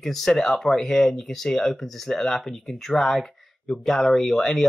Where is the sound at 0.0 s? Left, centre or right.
Centre.